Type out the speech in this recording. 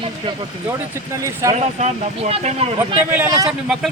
ಜೋಡಿ Chikkanahalli sir. Sir, ನಾವು ಹೊಟ್ಟೆ ಮೇಲೆ. ಹೊಟ್ಟೆ ಮೇಲೆ ಅಲ್ಲ ಸರ್, ನಿಮ್ಮ ಮಕ್ಕಳು.